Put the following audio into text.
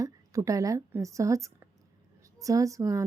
तुटायला सहज सहज.